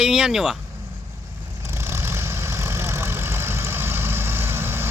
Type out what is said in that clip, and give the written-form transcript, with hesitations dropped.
อยู่เฮียนอยู่บ่